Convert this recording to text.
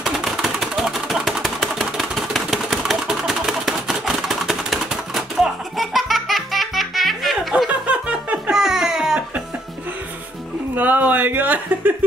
Oh my god.